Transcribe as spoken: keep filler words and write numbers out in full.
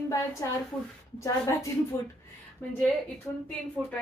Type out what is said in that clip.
Bye चार फूट, चार bye तीन फूट, म्हणजे इथून तीन फूट.